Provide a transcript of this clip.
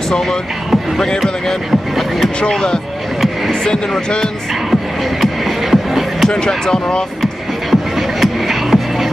Solo, bring everything in. I can control the send and returns, turn tracks on or off.